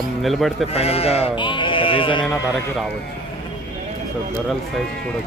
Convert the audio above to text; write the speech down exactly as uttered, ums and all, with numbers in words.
నిలబడితే ఫైనల్గా ఒక రీజన్ అయినా ధరకి రావచ్చు. సో గొర్రెల సైజ్ చూడొచ్చు.